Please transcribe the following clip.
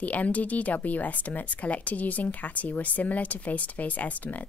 The MDDW estimates collected using CATI were similar to face-to-face estimates.